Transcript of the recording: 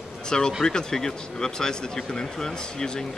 Several pre-configured websites that you can influence using